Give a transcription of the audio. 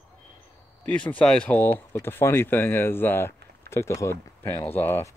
Decent size hole, but the funny thing is, took the hood panels off.